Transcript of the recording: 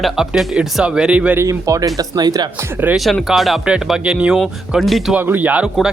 Update, it's a very very important ಸ್ನೇಹಿತರೆ. Ration card update ಬಗ್ಗೆ ನೀವು ಖಂಡಿತವಾಗ್ಲೂ ಯಾರು ಕೂಡ.